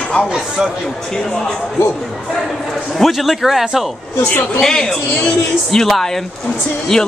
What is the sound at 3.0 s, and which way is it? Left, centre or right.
Speech, centre.